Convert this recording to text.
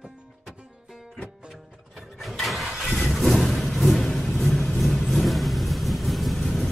(no speech)